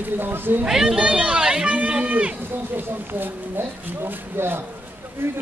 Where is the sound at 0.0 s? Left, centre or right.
Right.